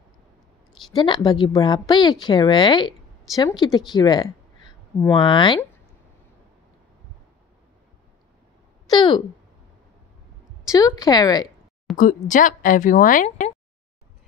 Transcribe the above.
Kita nak bagi berapa ya carrot? Jom kita kira. 1, 2. 2 carrot. Good job, everyone.